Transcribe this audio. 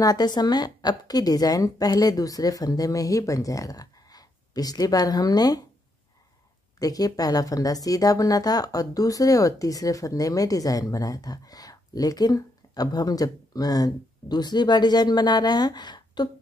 बनाते समय अब की डिज़ाइन पहले दूसरे फंदे में ही बन जाएगा। पिछली बार हमने देखिए पहला फंदा सीधा बुना था और दूसरे और तीसरे फंदे में डिज़ाइन बनाया था, लेकिन अब हम जब दूसरी बार डिज़ाइन बना रहे हैं तो